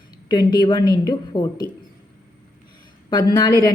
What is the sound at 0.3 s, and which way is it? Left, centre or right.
A woman's voice, centre.